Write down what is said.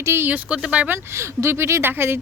Use করতে পারবেন, দুই পিঠই দেখা দিচ্ছি।